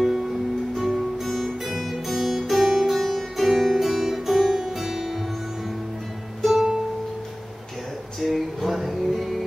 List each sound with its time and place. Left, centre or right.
0.7 s music: centre
6.4 s music: centre
8.2 s music: centre